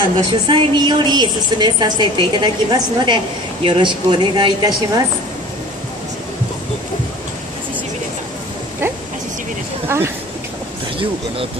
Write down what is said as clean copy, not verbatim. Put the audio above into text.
の主催により進めさせていただきますので、よろしくお願いいたします。足しびれた。え？足しびれた。大丈夫かなと。